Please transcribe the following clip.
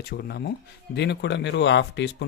చూర్ణము. దీన్ని కూడా మీరు half tea spoon.